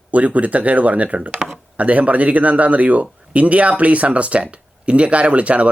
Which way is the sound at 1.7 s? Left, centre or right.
Right.